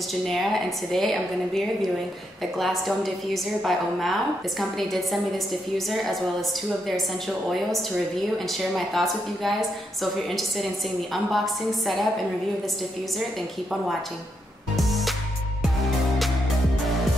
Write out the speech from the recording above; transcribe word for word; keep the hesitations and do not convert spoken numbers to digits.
Janera, and today I'm going to be reviewing the Glass Dome Diffuser by Omao. This company did send me this diffuser as well as two of their essential oils to review and share my thoughts with you guys. So if you're interested in seeing the unboxing, setup, and review of this diffuser, then keep on watching.